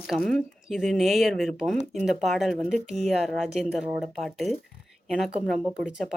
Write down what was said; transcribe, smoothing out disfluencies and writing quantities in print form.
வணக்கம். இது நேயர் விருப்பம். இந்த பாடல் வந்து டிஆர் ராஜேந்தரோட பாட்டு. எனக்கும் ரொம்ப பிடிச்ச.